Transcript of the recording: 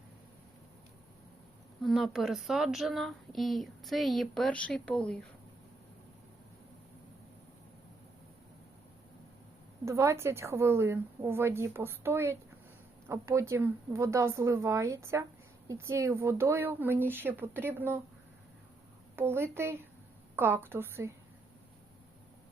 Вона пересаджена, і це її перший полив. 20 хвилин у воді постоїть, а потім вода зливається, і цією водою мені ще потрібно полити кактуси.